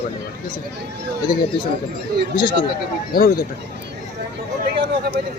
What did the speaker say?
ঠিক আছে, এদিকে পিছনে বিশেষ করে অনুরোধ এটা।